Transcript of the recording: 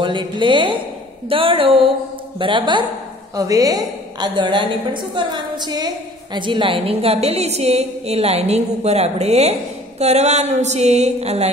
બોલ એટલે દડો, બરાબર? હવે આ દડાને પણ શું કરવાનું છે? આ જે લાઇનિંગ આપેલી છે એ લાઇનિંગ ઉપર આપણે કરવાનું છે. આ.